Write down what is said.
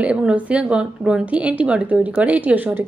এবং লসিকা গ্রন্থি অ্যান্টিবডি তৈরি করে, এটিও সঠিক।